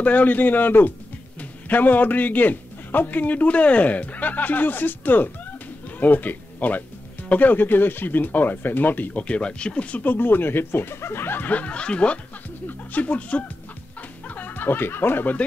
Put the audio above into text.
What the hell you think you're gonna do? Hammer Audrey again. How can you do that? She's your sister. Okay, all right. Okay. She been all right, naughty. Okay, right. She put super glue on your headphone. She what? She put soup. Okay, all right, but.